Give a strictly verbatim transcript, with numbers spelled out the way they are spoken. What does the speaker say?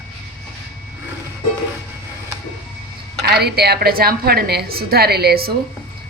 આ રીતે આપણે જામફળને સુધારી લેશું.